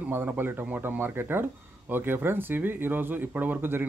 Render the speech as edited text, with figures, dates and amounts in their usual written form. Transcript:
Madanapalle tomato market yard. Okay friends, ఇవి ఈరోజు ఇప్పటివరకు జరిగిన.